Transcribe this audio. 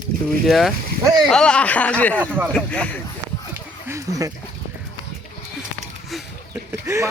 দুইটা। আলা আসে।